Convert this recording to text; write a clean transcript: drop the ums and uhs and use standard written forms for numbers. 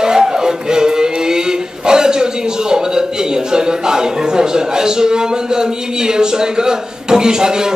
OK，好的，究竟是我们的电眼帅哥大眼会获胜，还是我们的眯眯眼帅哥不给传丢？